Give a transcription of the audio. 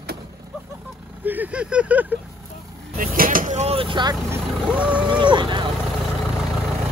They can't fit all the tractors into right now.